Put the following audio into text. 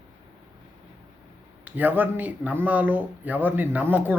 ఎవరిని నమ్మాలో ఎవరిని నమ్మకూడదు.